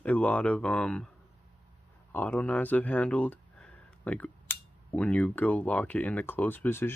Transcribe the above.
A lot of auto knives I've handled, like when you go lock it in the closed position,